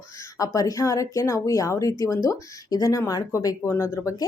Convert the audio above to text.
ಆ ಪರಿಹಾರಕ್ಕೆ ನಾವು ಯಾವ ರೀತಿ ಒಂದು ಇದನ್ನು ಮಾಡ್ಕೋಬೇಕು ಅನ್ನೋದ್ರ ಬಗ್ಗೆ.